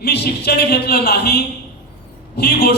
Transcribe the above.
मी शिक्षण घेतलं नाही ही गोष्ट.